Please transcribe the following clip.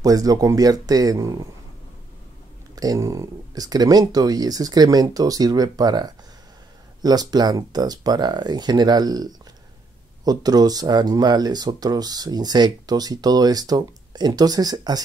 Pues lo convierte en excremento, y ese excremento sirve para las plantas, para en general otros animales, otros insectos y todo esto. Entonces así.